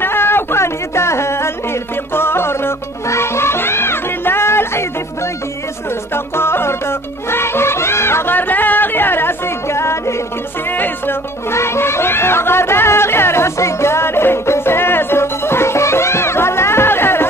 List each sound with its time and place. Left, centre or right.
0.0 s music: left
6.1 s music: left
11.5 s a sound: left